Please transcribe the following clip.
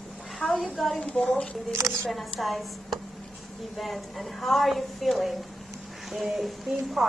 How you got involved in this Hispanicised event and how are you feeling being part?